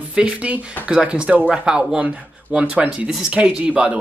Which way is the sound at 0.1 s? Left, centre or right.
Centre.